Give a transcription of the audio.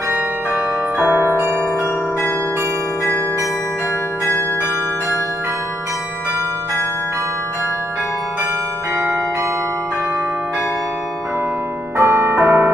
(no speech)